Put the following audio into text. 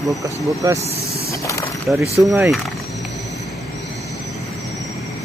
Bekas-bekas dari sungai.